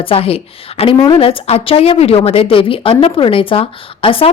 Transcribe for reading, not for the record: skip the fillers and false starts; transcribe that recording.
आहे. आणि म्हणूनच आजच्या या व्हिडिओमध्ये देवी अन्नपूर्णेचा असा